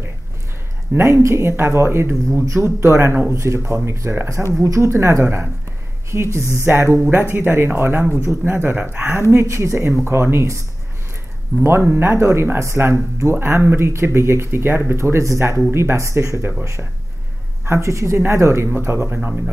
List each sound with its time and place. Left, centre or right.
0.9 s speech: right
9.3 s speech: right
11.6 s speech: right
17.6 s speech: right